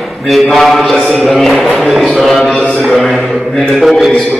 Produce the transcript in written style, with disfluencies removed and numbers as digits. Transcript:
Nei bar c'è assembramento, nei ristoranti c'è assembramento, nelle poche discoteche.